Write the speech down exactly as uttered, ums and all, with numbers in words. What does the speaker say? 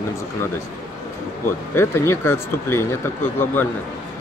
Законодательством. Вот. Это некое отступление такое глобальное.